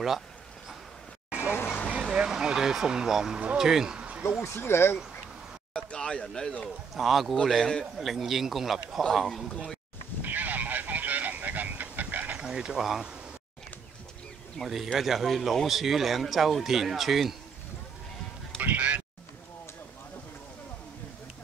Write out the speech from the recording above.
啦，我哋去鳳凰湖村。老鼠嶺，一家人喺度。打鼓嶺靈應公立學校。繼續行。我哋而家就去老鼠嶺周田村。